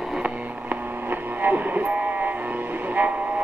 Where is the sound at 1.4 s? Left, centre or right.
Right.